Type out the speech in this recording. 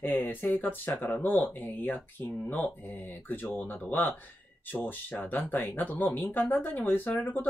生活者からの医薬品の苦情などは、消費者団体などの民間団体にも寄せられること。